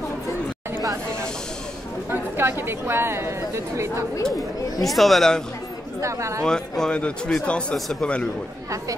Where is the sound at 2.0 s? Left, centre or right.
Right.